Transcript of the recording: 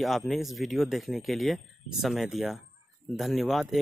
आपने इस वीडियो देखने के लिए समय दिया। धन्यवाद।